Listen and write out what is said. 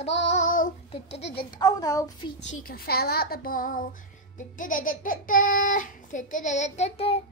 The ball. Oh no, Chica fell out the ball.